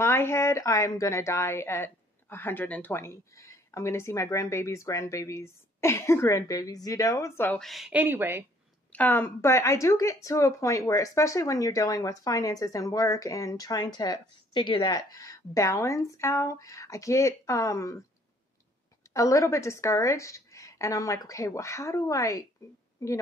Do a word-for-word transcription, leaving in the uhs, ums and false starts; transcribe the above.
My head, I'm gonna die at a hundred and twenty. I'm gonna see my grandbabies, grandbabies, grandbabies, you know? So anyway, um, but I do get to a point where, especially when you're dealing with finances and work and trying to figure that balance out, I get, um, a little bit discouraged, and I'm like, okay, well, how do I, you know,